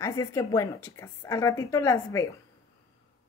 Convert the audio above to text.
Así es que bueno, chicas, al ratito las veo.